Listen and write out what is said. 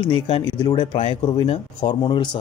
നീക്കാൻ ഇതിലൂടെ പ്രായക്കുറവിന് ഹോർമോണുകൾ.